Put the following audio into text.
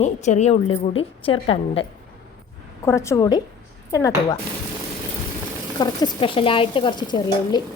ചെറിയ ഉള്ളി കൂടി ചേർക്കാനുണ്ട്. കുറച്ചുകൂടി എണ്ണ തൂവാം. കുറച്ച് സ്പെഷ്യലായിട്ട് കുറച്ച് ചെറിയ ഉള്ളി.